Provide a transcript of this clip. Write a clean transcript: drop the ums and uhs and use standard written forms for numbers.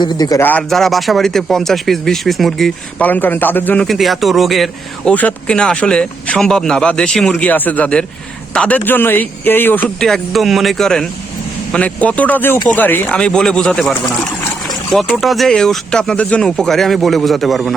বৃদ্ধি করে। আর যারা বাসা বাড়িতে 50 পিস 20 পিস মুরগি পালন করেন তাদের জন্য কিন্তু এত রোগের ঔষধ কেনা আসলে সম্ভব না, বা দেশি মুরগি আছে যাদের, তাদের জন্য এই ওষুধটি একদম মনে করেন মানে কতটা যে উপকারী আমি বলে বোঝাতে পারবো না, কতটা যে এই ওষুধটা আপনাদের জন্য উপকারী আমি বলে বোঝাতে পারবো না।